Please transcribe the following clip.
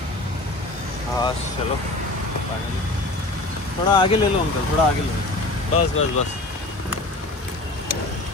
हाँ चलो फाइनली। थोड़ा आगे ले लो अंकल, थोड़ा आगे ले लो, बस बस बस।